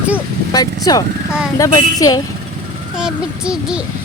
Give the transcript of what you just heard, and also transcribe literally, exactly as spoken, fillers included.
പഠിച്ചോ? എന്താ പഠിച്ചേ? A B C D.